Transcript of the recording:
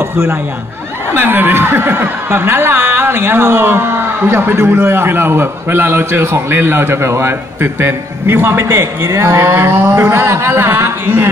คืออะไรอ่ะ นั่นน่ะดิ แบบน่ารักอะไรเงี้ย เออกูอยากไปดูเลยอ่ะ คือเราแบบเวลาเราเจอของเล่นเราจะแบบว่าตื่นเต้น มีความเป็นเด็กอย่างงี้ด้วย อ๋อ ดูน่ารักน่ารักอย่างเงี้ย